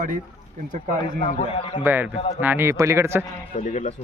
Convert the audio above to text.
त्यांचं काळीज नंदी आहे. बर बर आणि पलीकडचं? पलीकडला.